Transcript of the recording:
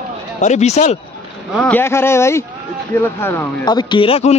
अरे विशाल, क्या खा रहा है भाई? केला खा रहा हूँ। अबे केरा कौन?